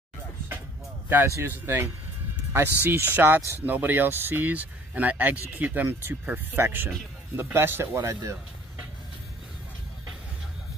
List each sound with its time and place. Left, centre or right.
1.0 s speech: right